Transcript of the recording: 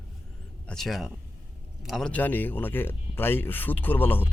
আচ্ছা, আমরা জানি ওনাকে প্রায় সুদখোর বলা হতো।